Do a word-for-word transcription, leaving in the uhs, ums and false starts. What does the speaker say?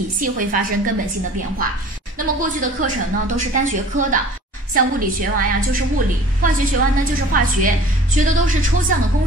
系会发生根本性的变化。那么过去的课程呢，都是单学科的，像物理学完呀就是物理，化学学完呢就是化学，学的都是抽象的公。